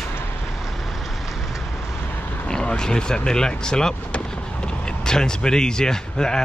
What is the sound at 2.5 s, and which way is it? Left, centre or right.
Speech, left.